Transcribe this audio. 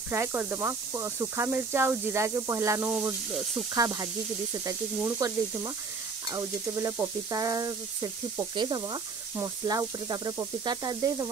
Fry କରିଦେମା। ଶୁଖା ମିର୍ଚା ଆଉ ଜିରାକେ ପହେଲାନୁ ଶୁଖା ଭାଜିକିରି ସେଟାକେ ଗୁଣ୍ଡ କରିଦେଇଥିମା। ଆଉ ଯେତେବେଲେ ପପିତା ସେଠି ପକେଇଦମା ମସଲା ଉପରେ, ତାପରେ ପପିତାଟା ଦେଇଦମା।